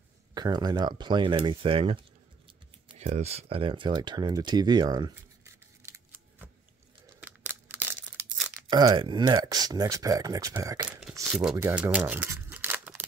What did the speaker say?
Currently not playing anything because I didn't feel like turning the TV on. All right, next pack. Let's see what we got going on.